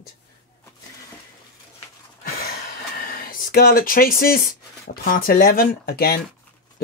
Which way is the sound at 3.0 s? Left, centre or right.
Left.